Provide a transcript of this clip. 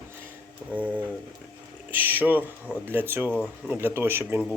Що для цього, ну, для того, щоб він був